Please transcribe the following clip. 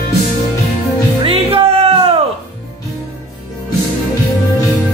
Rico!